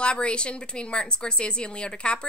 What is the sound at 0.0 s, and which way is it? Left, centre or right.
A woman's voice, left.